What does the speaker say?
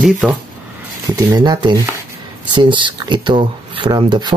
Dito, titingnan natin, since ito from the